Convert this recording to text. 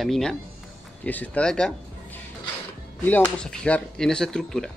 Mina, que es esta de acá, y la vamos a fijar en esa estructura.